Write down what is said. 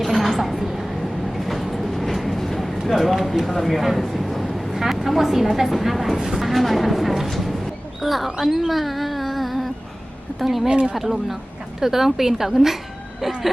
เป็นน้ำสองสีค่ะ พี่หน่อยว่าเมื่อกี้คาราเมลอะไรสิ ค่ะทั้งหมด 485 บาท 500ค่ะลูกค้า ร้อนมาก ตรงนี้ไม่มีพัดลมเนาะ เธอก็ต้องปีนกลับขึ้นไป